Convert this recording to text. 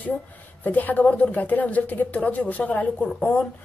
فدي حاجة برضو رجعت لها ونزلت جبت راديو بشغل عليه قران.